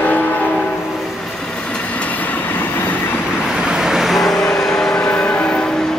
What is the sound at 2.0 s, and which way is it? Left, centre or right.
Train, left.